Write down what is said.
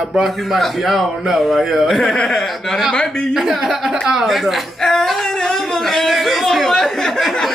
Brock, you might be, I don't know right here. Now that might be you. I don't know.